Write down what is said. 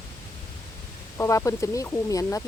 เพราะว่าเพิ่นจะมีคู่เหมียนนะ